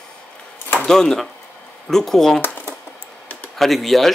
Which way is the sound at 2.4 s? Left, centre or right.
Left.